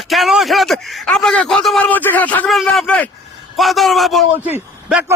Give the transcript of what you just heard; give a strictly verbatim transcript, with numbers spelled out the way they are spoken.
কেন এখানে? আপনাকে কতবার বলছি এখানে থাকবেন না আপনি, কতবার বলছি ব্যাক।